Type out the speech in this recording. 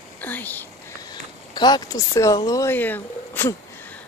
Ай, кактусы, алоэ.